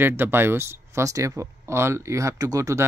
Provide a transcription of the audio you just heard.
The BIOS. First of all, you have to go to the